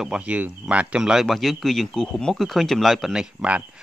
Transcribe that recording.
របស់យើងបាទចម្លើយរបស់យើងគឺយើងគូហ៊ុំមកគឺឃើញចម្លើយប៉ុណ្ណេះបាទ។